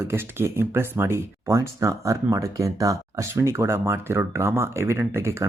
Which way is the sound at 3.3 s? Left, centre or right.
Right.